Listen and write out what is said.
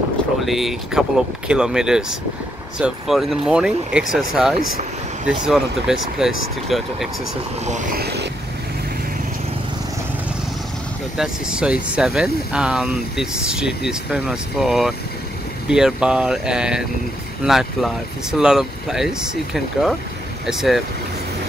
Probably a couple of kilometers. So for in the morning exercise, this is one of the best place to go to exercise in the morning. So that's Soi 7. This street is famous for beer bar and nightlife. It's a lot of place you can go. It's a